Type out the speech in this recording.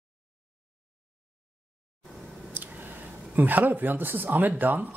Hello everyone, this is Ahmed Dawn.